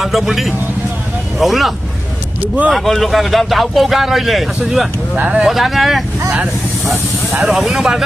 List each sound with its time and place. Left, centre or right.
0.0 s speech: centre
2.4 s speech: right
2.7 s speech: centre
5.1 s speech: centre
5.5 s speech: centre